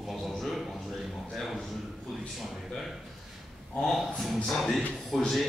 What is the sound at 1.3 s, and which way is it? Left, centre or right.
Speech, centre.